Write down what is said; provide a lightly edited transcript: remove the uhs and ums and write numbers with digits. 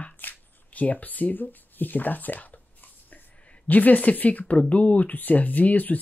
que é possível e que dá certo. Diversifique produtos, serviços.